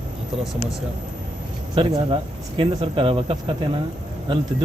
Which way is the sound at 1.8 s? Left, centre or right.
Right.